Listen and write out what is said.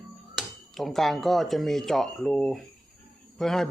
ตรงกลางก็จะมีเจาะรู เพื่อให้